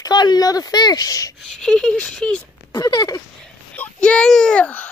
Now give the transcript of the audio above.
Caught another fish. She's big. Yeah.